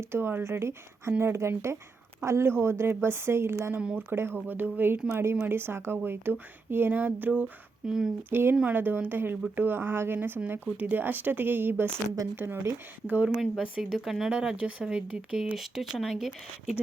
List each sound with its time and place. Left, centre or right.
0.0 s speech: right
5.0 s speech: right
6.7 s a sound: right
7.9 s speech: centre
8.3 s speech: right
13.9 s speech: centre
14.3 s speech: centre
15.5 s speech: centre